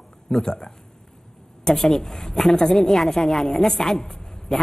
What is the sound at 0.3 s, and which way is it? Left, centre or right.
Speech, centre.